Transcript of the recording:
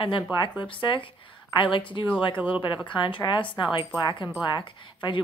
And then black lipstick. I like to do like a little bit of a contrast, not like black and black. If I do